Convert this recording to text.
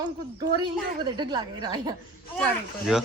ઢોરીને જો બધે ઢગલા કર્યા અહીંયા ચારે કોર. જો.